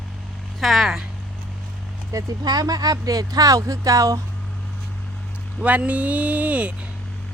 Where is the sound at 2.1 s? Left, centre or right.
Right.